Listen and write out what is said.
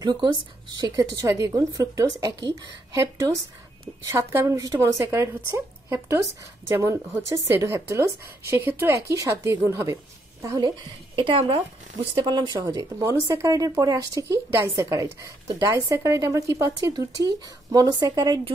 Glucose, সেক্ষেত্রে 6 দিয়ে গুণ। ফ্রুক্টোজ একই। হেপ্টোজ, 7 কার্বন বিশিষ্ট মনোস্যাকারাইড হচ্ছে হেপ্টোজ, যেমন হচ্ছে সেডোহেপ্টালোজ, সেক্ষেত্রেও একই 7 দিয়ে গুণ হবে। তাহলে এটা আমরা বুঝতে পারলাম সহজে। তো মনোস্যাকারাইডের পরে আসছে কি? ডাইস্যাকারাইড। তো ডাইস্যাকারাইড আমরা কি পাচ্ছি? দুটি মনোস্যাকারাইড।